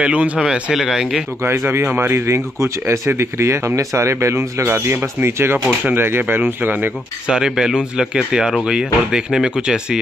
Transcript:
Balloons हम ऐसे लगाएंगे। तो गाइज अभी हमारी रिंग कुछ ऐसे दिख रही है, हमने सारे बैलून्स लगा दिए, बस नीचे का पोर्शन रह गया बैलून्स लगाने को। सारे बैलून्स लग के तैयार हो गई है और देखने में कुछ ऐसी।